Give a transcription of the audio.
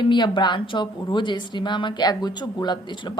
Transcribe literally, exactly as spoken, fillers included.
Me a bunch of roses. Rima আমাকে একগুচ্ছ গোলাপ দিয়েছিল।